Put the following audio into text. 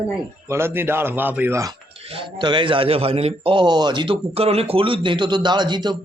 અડદની દાળ, વાહ ભાઈ વાહ. તો ગાઈઝ, આજે ફાઇનલી, ઓહો, હજી તો કુકર ઓને ખોલ્યું જ નહીં, તો દાળ હજી તો.